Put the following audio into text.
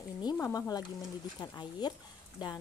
Ini mama lagi mendidihkan air dan